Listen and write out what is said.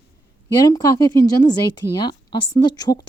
Yarım kahve fincanı zeytinyağı. Aslında çok